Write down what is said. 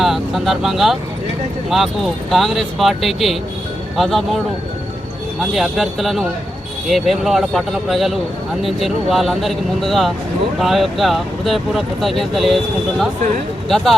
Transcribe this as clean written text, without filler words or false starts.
సందర్భంగా మాకు కాంగ్రెస్ పార్టీకి 13 మంది అభ్యర్థులను ఈ వేములవాడ పట్టణ ప్రజలు అందించారు. వాళ్ళందరికీ ముందుగా నా యొక్క హృదయపూర్వక కృతజ్ఞతలు తెలియజేసుకుంటున్నా. గత